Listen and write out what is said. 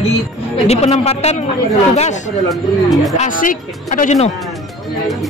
Di penempatan tugas asik atau jenuh?